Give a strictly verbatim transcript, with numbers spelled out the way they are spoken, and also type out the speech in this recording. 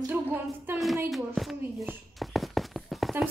В другом ты там найдешь, увидишь. Там.